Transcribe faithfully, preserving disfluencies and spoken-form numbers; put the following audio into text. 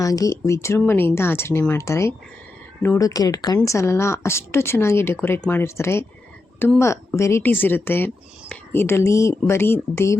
ಆಗಿ ವಿಜೃಂಭಣೆಯಿಂದ ಆಚರಣೆ ಮಾಡ್ತಾರೆ. ನೋಡೋಕೆ ಎರಡು ಕಣ್ಣು ಸಾಲಲ್ಲ, ಅಷ್ಟು ಚೆನ್ನಾಗಿ ಡೆಕೋರೇಟ್ ಮಾಡಿರ್ತಾರೆ. ತುಂಬ ವೆರೈಟೀಸ್ ಇರುತ್ತೆ ಇದರಲ್ಲಿ. ಬರೀ ದೇವ.